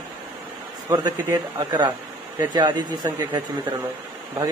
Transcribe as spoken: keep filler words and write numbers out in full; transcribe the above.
स्पर्धक किती आहेत? अकरा. त्याच्या आधीची संख्या घ्यायची मित्रांनो. भागिले.